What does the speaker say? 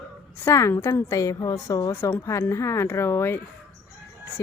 สร้างตั้งแต่พ.ศ. 2500